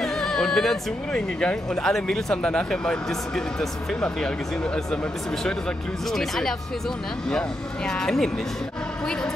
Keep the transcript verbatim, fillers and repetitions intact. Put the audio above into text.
Und bin dann zu Udo hingegangen und alle Mädels haben dann nachher mal das, das Filmmaterial gesehen, und als er mal ein bisschen bescheuert ist, war Clueso. So, Stehen alle auf Clueso, ne? Ja. Ja. Ich kenne den nicht. Wait,